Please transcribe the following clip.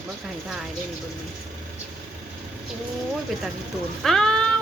มันก็ให้ถ่ายได้นี่เบิ่งนี่ โอ้ย เป็นตาอีโตน อ้า